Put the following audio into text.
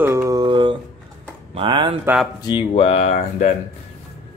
Mantap jiwa. Dan